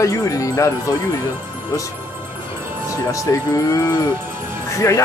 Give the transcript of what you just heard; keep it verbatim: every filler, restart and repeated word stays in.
有利になるぞ、有利だ。よし。散らしていく。悔いな。